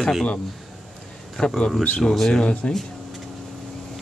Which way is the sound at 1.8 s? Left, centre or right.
Left.